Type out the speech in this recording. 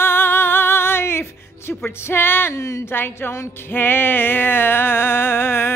To pretend I don't care.